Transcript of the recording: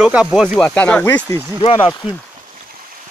Look at bossy water, na wastage. Do na film.